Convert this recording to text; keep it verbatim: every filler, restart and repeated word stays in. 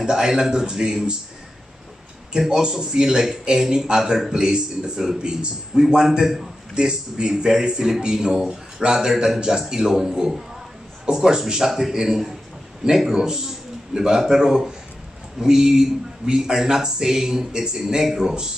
The Island of Dreams can also feel like any other place in the Philippines. We wanted this to be very Filipino rather than just Ilonggo. Of course, we shot it in Negros, di ba? Pero we we are not saying it's in Negros.